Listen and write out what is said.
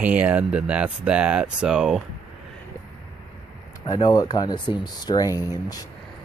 Hand, and that's that. So I know it kind of seems strange.